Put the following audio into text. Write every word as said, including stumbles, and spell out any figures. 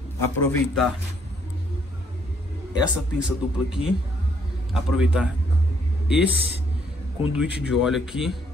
Aproveitar essa pinça dupla aqui, aproveitar esse conduíte de óleo aqui.